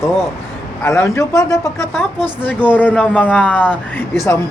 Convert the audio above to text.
To. Alam nyo ba na pagkatapos siguro ng mga isang